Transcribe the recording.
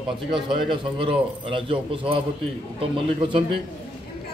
ପାଚିକା ସହାୟିକା ସଂଘର ରାଜ୍ୟ ଉପସଭାପତି ଉତ୍ତମ ମଲ୍ଲିକ ଅଛନ୍ତି।